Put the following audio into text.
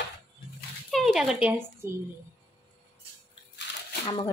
ଏଇଟା ଗୋଟେ ଆସିଛି। ଆମ ଘର।